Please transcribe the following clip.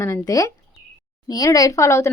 అంతే. నేను diet follow అవుతున్నాను.